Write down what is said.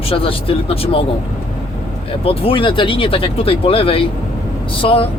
Wyprzedzać tylko, znaczy mogą. Podwójne te linie, tak jak tutaj po lewej, są.